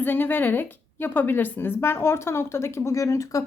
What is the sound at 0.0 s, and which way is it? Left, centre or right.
A woman's voice, left.